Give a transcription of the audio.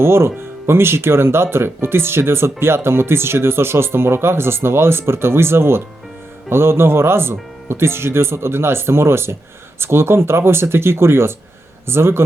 Договору поміщики-орендатори у 1905-1906 роках заснували спиртовий завод. Але одного разу, у 1911 році, з Куликом трапився такий курйоз. За виконану